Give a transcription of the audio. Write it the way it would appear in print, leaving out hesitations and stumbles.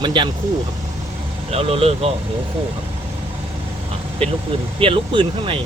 มันยันคู่ครับ แล้ว roller ก็หูคู่ครับ เป็นลูกปืน เปลี่ยนลูกปืนข้างใน